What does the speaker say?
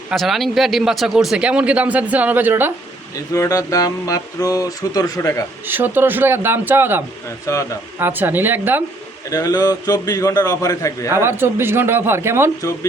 আচ্ছা, running pair ডিম বাচ্চা করছে, কেমন কি দাম চাচ্ছেন আনোয়ার ভাই জোড়াটা? এই জোড়াটার দাম মাত্র 1700 টাকা। 1700 টাকার দাম, চাওয়া দাম? হ্যাঁ, চাওয়া দাম। আচ্ছা, নিলে একদম? এটা হলো 24 ঘন্টার অফারে থাকবে, হ্যাঁ? আবার 24 ঘন্টা অফার, কেমন? 24।